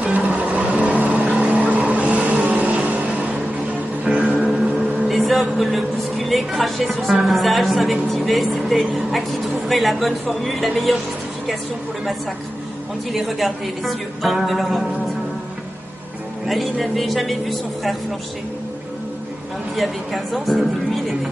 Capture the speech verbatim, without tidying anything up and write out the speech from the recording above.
Les ogres le bousculaient, crachaient sur son visage, s'invectivaient. C'était à qui trouverait la bonne formule, la meilleure justification pour le massacre. Andy les regardait, les yeux hors de leur orbite. Ali n'avait jamais vu son frère flancher. Andy avait quinze ans, c'était lui l'aîné.